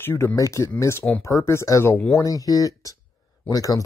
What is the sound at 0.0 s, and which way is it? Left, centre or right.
Speech, left.